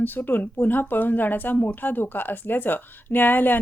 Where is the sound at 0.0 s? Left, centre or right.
Left.